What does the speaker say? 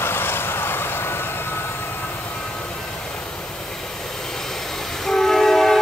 (no speech)